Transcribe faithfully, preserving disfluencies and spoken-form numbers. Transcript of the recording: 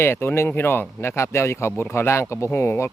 ตัวหนึ่งพี่น้องนะครับเดี๋ยวจะเขาบนเขาล่างกับบ่ฮู้ว่า